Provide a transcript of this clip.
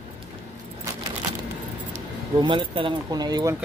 Bumalik na lang ako, naiwan.